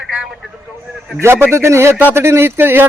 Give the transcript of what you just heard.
ज्या पद्धतीने हे तातडीने इतकं या.